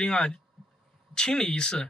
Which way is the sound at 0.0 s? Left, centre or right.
Left.